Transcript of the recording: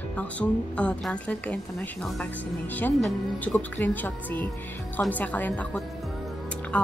Langsung translate ke international vaccination dan cukup screenshot sih. Kalau misalnya kalian takut.